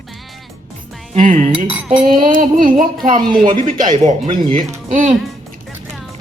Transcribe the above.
โอ้เพิ่งรู้ว่าความนัวที่พี่ไก่บอกมันอย่างนี้